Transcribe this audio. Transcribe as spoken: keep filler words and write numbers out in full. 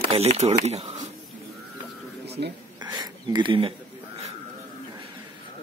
पहले तोड़ दिया। किसने? गिरी ने।